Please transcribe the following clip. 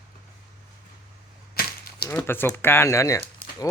ประสบการณ์เหรอเนี่ย